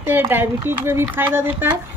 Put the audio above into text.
हैं, डायबिटीज में भी फायदा देता है।